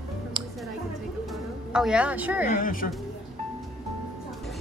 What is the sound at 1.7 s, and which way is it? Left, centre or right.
Speech, centre.